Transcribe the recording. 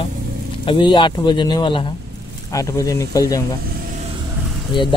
अभी 8 बजने वाला है, 8 बजे निकल जाऊंगा। ये।